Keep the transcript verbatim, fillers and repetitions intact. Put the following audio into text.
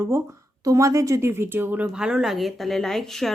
তোমাদের যদি ভিডিওগুলো ভালো লাগে তাহলে লাইক, শেয়ার।